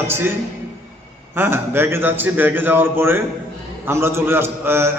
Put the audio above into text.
যাচ্ছি, হ্যাঁ, ব্যাগে যাচ্ছি। ব্যাগে যাওয়ার পরে আমরা চলে।